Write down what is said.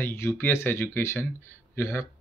UPS education you have.